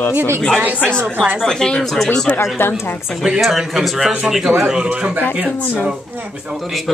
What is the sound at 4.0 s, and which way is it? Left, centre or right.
Speech, right.